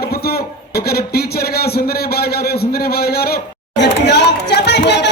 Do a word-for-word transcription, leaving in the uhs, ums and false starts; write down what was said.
నడుపుతూ ఒకరు టీచర్ గా సుందరీబాయి గారు సుందరీబాయి గారు. గట్టిగా. చప్పట్లు.